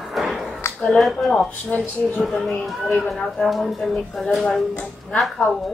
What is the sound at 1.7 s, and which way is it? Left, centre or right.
Speech, left.